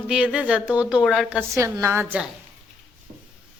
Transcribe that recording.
দিয়ে দে, যাতে ও দৌড়ার কাছে না যায়।